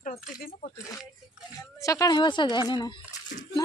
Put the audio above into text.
ପ୍ରତିଦିନ ପ୍ରତିଦିନ। ସକାଳେ ବସା ଯାଏନି ନା?